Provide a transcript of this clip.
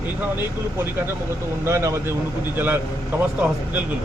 এই ধরনের অনেকগুলো পরিকাঠামোগত উন্নয়ন আমাদের ঊনকোটি জেলার সমস্ত হসপিটালগুলো।